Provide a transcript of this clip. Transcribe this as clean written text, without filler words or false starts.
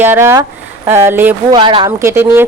পেয়ারা, লেবু আর আম কেটে নিয়ে।